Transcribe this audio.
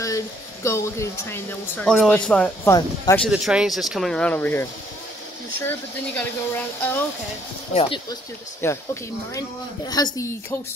Go look at the train, then we'll start. Oh no, it's fine. Fine. Actually, the train's just coming around over here. You sure? But then you gotta go around. Oh, okay. Yeah. Let's do this. Yeah. Okay, mine, it has the coast.